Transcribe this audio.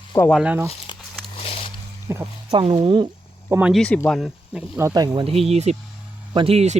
กว่าวันแล้วเนาะ นะครับฝั่งนู้นประมาณ 20 วันนะครับเราแต่งวันที่ 20 วันที่